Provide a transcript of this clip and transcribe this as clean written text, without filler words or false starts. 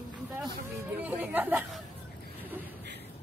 Video ko yan.